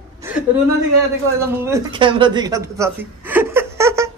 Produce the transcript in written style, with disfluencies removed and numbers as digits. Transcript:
रोना नहीं गया, देखो ऐसा मुंह में कैमरा दिखा था साथी।